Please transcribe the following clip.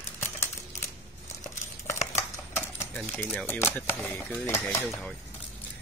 Anh chị nào yêu thích thì cứ liên hệ số điện thoại.